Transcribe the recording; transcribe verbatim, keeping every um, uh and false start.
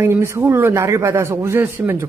서울로 나를 받아서 오셨으면 좋겠어요.